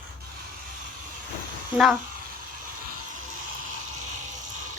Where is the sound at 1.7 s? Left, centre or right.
Centre.